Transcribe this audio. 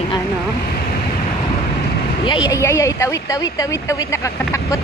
Ano? Yay, ay, ay, ay, tawid, tawid, tawid, tawid, nakakatakot.